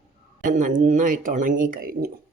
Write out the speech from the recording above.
നന്നായിട്ട് ഉണങ്ങിക്കഴിഞ്ഞു.